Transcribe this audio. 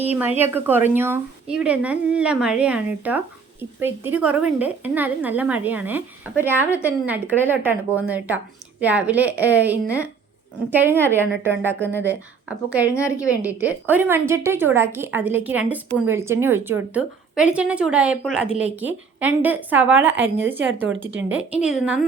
ഈ മഴയൊക്കെ കുറഞ്ഞോ? ഇവിടെ നല്ല മഴയാണ് കേട്ടോ. ഇപ്പം ഇത്തിരി കുറവുണ്ട്, എന്നാലും നല്ല മഴയാണ്. അപ്പോൾ രാവിലെ തന്നെ അടുക്കളയിലോട്ടാണ് പോകുന്നത് കേട്ടോ. രാവിലെ ഇന്ന് കിഴങ്ങ് കറിയാണ് കേട്ടോ ഉണ്ടാക്കുന്നത്. അപ്പോൾ കിഴങ്ങ് കറിക്ക് വേണ്ടിയിട്ട് ഒരു മൺചട്ടി ചൂടാക്കി അതിലേക്ക് 2 സ്പൂൺ വെളിച്ചെണ്ണ ഒഴിച്ചു കൊടുത്തു. വെളിച്ചെണ്ണ ചൂടായപ്പോൾ അതിലേക്ക് 2 സവാള അരിഞ്ഞത് ചേർത്ത് കൊടുത്തിട്ടുണ്ട്. ഇനി ഇത് നന്നായി